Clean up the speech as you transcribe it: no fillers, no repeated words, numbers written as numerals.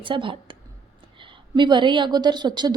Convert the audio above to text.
भात. मी वरई अगोदर स्वच्छ.